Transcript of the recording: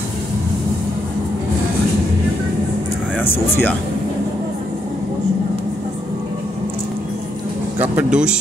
Hagia Sophia. Cappadocia.